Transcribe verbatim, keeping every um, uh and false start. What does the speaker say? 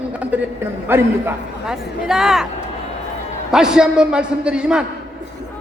인간들이라는 말입니까? 맞습니다. 다시 한번 말씀드리지만.